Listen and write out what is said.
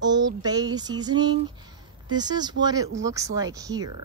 Old Bay seasoning. This is what it looks like here.